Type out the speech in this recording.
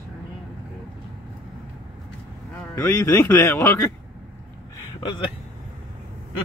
What do you think of that, Walker? What's that?